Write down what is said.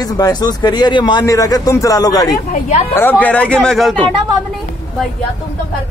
महसूस करी है, ये मान नहीं रहा कि तुम चला लो गाड़ी। भैया और अब कह रहा है कि मैं गलत हूँ। मैडम भैया तुम तो घर।